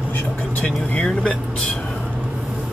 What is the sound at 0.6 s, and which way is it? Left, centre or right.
Speech, centre.